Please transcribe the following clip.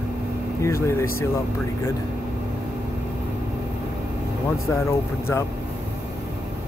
Usually they seal up pretty good. Once that opens up,